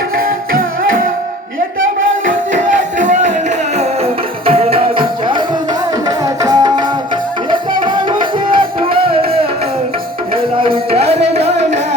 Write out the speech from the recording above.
येत बाळूची आठवण, केला विचार जाण्याचा. येत बाळूची आठवण, केला विचार जाण्याचा.